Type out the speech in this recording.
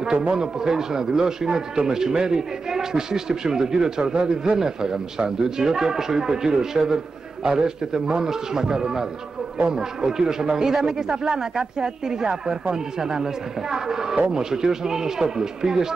Το μόνο που θέλησε να δηλώσει είναι ότι το μεσημέρι στη σύσκεψη με τον κύριο Τσαρδάρη δεν έφαγαν σάντουιτς, διότι όπως είπε ο κύριος Σέβερτ, αρέσκεται μόνο στις μακαρονάδες. Όμως ο κύριος Αναγνωστόπουλος... Είδαμε και στα πλάνα κάποια τυριά που ερχόντουσαν άλλωστε. Όμως ο κύριος Αναγνωστόπουλος πήγε.